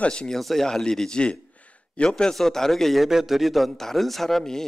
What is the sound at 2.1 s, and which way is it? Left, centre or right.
A man's voice, centre.